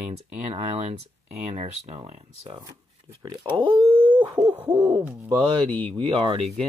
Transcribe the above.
And islands and their snowlands. So, just pretty. Oh, buddy, we already